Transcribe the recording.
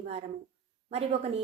వారము. మరి ఒకని.